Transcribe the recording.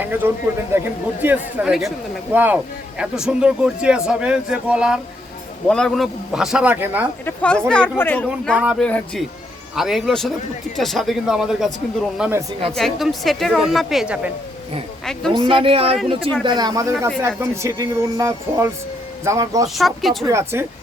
লেহেঙ্গা যখন করবেন, দেখেন গর্জিয়াসটা দেখেন, সুন্দর লাগবে। ওয়াও, এত সুন্দর গর্জিয়াস হবে যে বলার বলার কোনো ভাষা রাখে না। এটা falls দেওয়ার যখন এগুলো যখন পরে look না? বানাবেন, হ্যাঁ জি। আর এগুলোর সাথে প্রত্যেকটার সাথে কিন্তু আমাদের কাছে কিন্তু রন্না ম্যাচিং আছে। একদম সেটের ওড়না পেয়ে যাবেন। হ্যাঁ, রন্না একদম set করে নিয়ে আর কোনো চিন্তা নিতে পারবেন, নেই, আমাদের কাছে ওড়না পেয়ে যাচ্ছেন। একদম সেটিং রন্না, ফলস, জামার গজ সব সবকিছু। কাপড়ই আছে।